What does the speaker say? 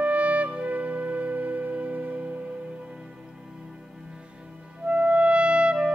(no speech)